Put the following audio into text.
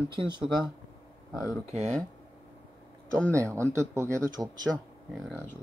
튄수가 이렇게 좁네요. 언뜻 보기에도 좁죠. 예, 그래가지고.